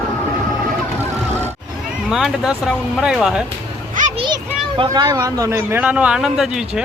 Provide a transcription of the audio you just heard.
માંડ 10 રાઉન્ડ મરાવ્યા છે, પણ કાંઈ વાંધો નહીં, મેળાનો આનંદ જ ઈ છે.